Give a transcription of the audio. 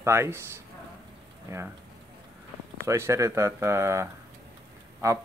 Thighs. Yeah. So I set it at up.